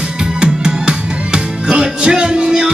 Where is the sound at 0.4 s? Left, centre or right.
Right.